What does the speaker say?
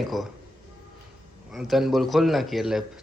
નાખો, ત્રણ બોલ ખોલી નાખી એટલે.